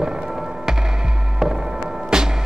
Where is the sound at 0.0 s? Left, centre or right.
Centre.